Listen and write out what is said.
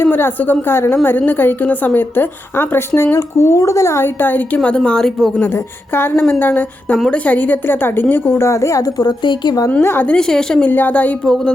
ഒരു അസുഖം കാരണം മരുന്ന് കഴിക്കുന്ന സമയത്ത് ആ പ്രശ്നങ്ങൾ കൂടുതലായിട്ടായിരിക്കും അത് മാറിപ്പോകുന്നത്. കാരണം എന്താണ്? നമ്മുടെ ശരീരത്തിൽ അത് അടിഞ്ഞു കൂടാതെ അത് പുറത്തേക്ക് വന്ന് അതിനുശേഷം ഇല്ലാതായി പോകുന്നത്.